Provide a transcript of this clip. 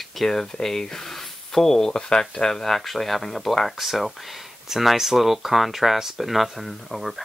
Give a full effect of actually having a black. So it's a nice little contrast, but nothing overpowering.